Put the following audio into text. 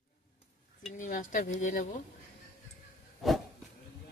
চিংড়ি মাছটা ভেজে নেব।